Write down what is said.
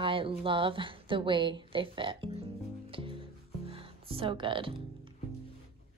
I love the way they fit. So good.